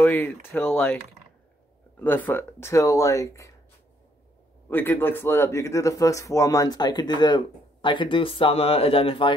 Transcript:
Till like we could like split up. You could do the first 4 months. I could do summer, and then if I